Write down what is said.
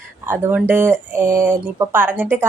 അതുകൊണ്ട് ഇനിയിപ്പോൾ പറഞ്ഞിട്ട്.